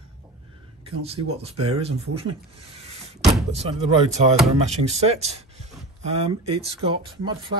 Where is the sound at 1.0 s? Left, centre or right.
Right.